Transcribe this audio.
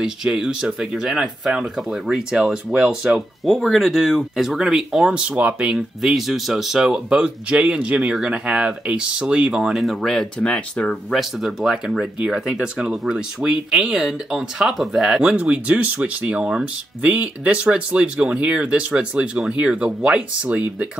These Jey Uso figures, and I found a couple at retail as well. So what we're going to do is we're going to be arm swapping these Usos. So both Jey and Jimmy are going to have a sleeve on in the red to match their rest of their black and red gear. I think that's going to look really sweet. And on top of that, when we do switch the arms, this red sleeve's going here, this red sleeve's going here. The white sleeve that